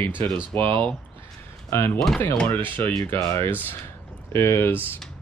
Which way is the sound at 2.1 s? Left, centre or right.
Centre.